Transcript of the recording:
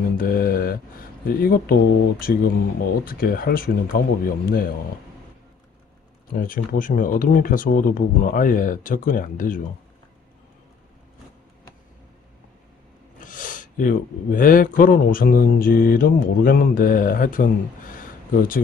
있는데 이것도 지금 뭐 어떻게 할 수 있는 방법이 없네요. 예, 지금 보시면 admin 패스워드 부분은 아예 접근이 안 되죠. 왜 걸어 놓으셨는지는 모르겠는데 하여튼 지금.